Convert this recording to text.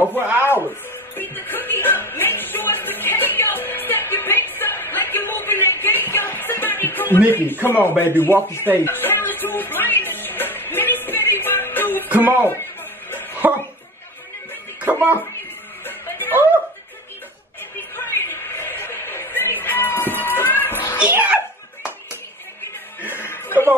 For hours. Beat the cookie up, make sure it's the KO. Step your banks up like you're moving that gate, yo. Somebody Nicki, come on, baby, walk the stage. Come on. Huh. Come on. Oh. Yeah. Come on.